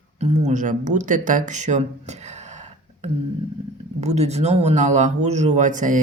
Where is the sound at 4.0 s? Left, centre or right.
Right.